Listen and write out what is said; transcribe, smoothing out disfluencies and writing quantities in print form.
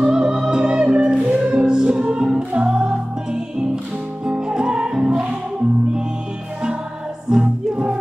That you should love me and hold me as your.